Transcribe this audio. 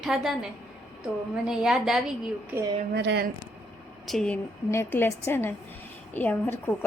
હતા ને તો મને યાદ આવી ગયું કે મારા જે નેકલેસ છે ને એ આમ હરખું.